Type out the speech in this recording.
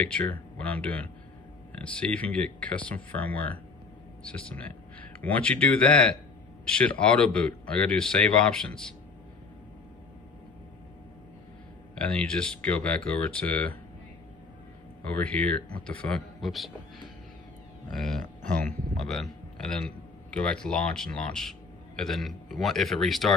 Picture what I'm doing and see if you can get custom firmware system name. Once you do that, it should auto boot. All you gotta do is save options. And then you just go back over to over here. What the fuck? Whoops. Home, my bad. And then go back to launch and launch. And then if it restarts,